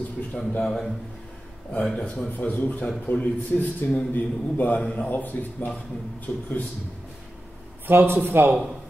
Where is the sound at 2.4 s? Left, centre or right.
Left.